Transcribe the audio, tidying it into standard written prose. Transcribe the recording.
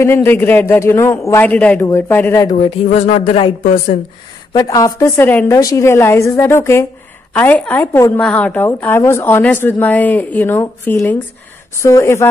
In regret that, why did I do it? Why did I do it? He was not the right person. But after surrender, she realizes that, okay, I poured my heart out. I was honest with my feelings. So if I